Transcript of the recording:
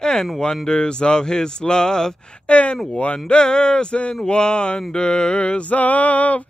And wonders of his love, and wonders and wonders of